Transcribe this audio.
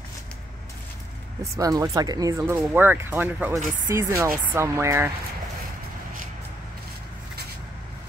This one looks like it needs a little work. I wonder if it was a seasonal somewhere.